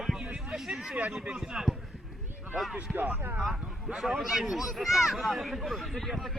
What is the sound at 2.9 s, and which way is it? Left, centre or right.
Speech, right.